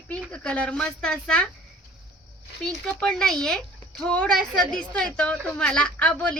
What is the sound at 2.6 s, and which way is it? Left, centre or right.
Speech, centre.